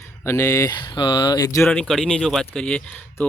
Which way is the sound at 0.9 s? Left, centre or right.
Left.